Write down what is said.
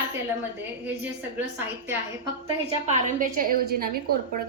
तेलामध्ये हे जे सगळं साहित्य आहे, फक्त ह्याच्या पारंब्याच्या ऐवजी ना मी कोरफड.